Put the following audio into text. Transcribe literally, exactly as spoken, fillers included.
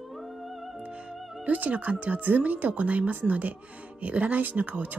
ルーチェの鑑定は Zoom にて行いますので、えー、占い師の顔を直